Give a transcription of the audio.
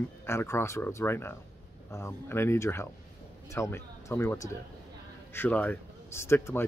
At a crossroads right now, and I need your help. Tell me what to do. Should I stick to my